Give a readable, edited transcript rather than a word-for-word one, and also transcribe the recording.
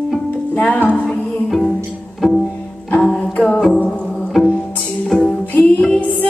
But now for you, I go to pieces.